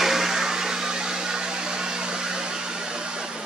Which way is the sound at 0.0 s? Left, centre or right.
Centre.